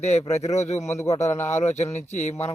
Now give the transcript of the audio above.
అంటే ప్రతిరోజు మందు కొట్టాలన్న ఆలోచన నుంచి మనం.